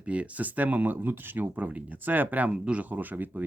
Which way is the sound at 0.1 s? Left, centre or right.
Right.